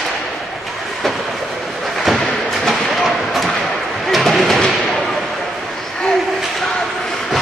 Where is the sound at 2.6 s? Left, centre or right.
Centre.